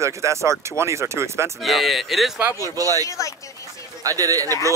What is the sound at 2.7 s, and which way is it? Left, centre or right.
Speech, right.